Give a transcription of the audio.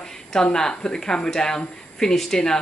Done that, put the camera down, finished dinner.